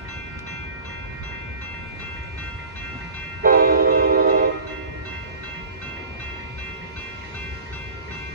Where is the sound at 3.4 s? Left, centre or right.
Right.